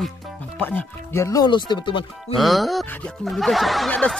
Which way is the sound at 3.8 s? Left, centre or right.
Centre.